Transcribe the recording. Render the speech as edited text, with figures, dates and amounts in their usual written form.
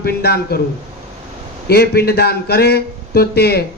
પિંડદાન કરવું. એ પિંડદાન કરે તો તે.